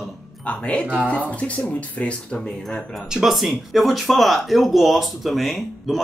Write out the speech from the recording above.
Ah, mas aí tem que ser muito fresco também, né? Tipo assim, eu vou te falar, eu gosto também de uma